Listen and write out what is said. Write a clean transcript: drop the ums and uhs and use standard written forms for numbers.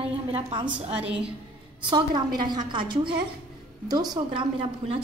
यहाँ मेरा 100 ग्राम मेरा यहाँ काजू है, 200 ग्राम मेरा भुना।